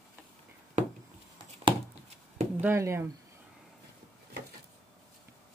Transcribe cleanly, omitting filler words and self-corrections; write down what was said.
Далее.